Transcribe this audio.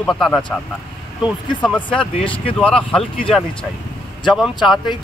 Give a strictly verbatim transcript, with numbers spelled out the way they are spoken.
बताना चाहता है, तो उसकी समस्या देश के द्वारा हल की जानी चाहिए। जब हम चाहते हैं।